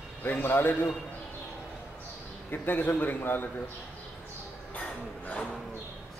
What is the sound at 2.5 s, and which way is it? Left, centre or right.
Speech, left.